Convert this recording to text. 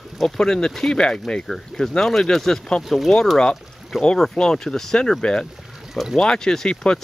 We'll put in the teabag maker, because not only does this pump the water up to overflow into the center bed, but watch as he puts